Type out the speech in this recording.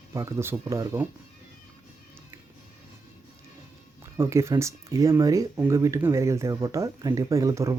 பார்க்கறது சூப்பராக இருக்கும். ஓகே ஃப்ரெண்ட்ஸ், இதே மாதிரி உங்கள் வீட்டுக்கும் வேலைகள் தேவைப்பட்டால் கண்டிப்பாக எங்களை தொடர்பு.